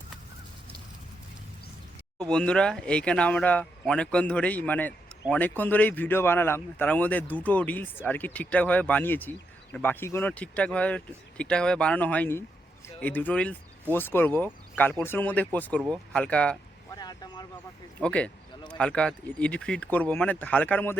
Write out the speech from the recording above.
তো বন্ধুরা, এইখানে আমরা অনেকক্ষণ ধরেই ভিডিও বানালাম, তার মধ্যে দুটো রিলস আর কি ঠিকঠাকভাবে বানিয়েছি, বাকিগুলো ঠিকঠাকভাবে বানানো হয়নি। এই দুটো রিলস পোস্ট করব, কাল পরশুর মধ্যে পোস্ট করব, হালকা ওকে, হালকা এডিট ফিডিট করবো, মানে হালকার মধ্যে।